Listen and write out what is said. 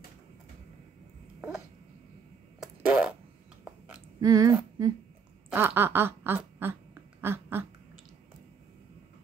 응, 응. 아, 아, 아, 아, 아, 아, 아.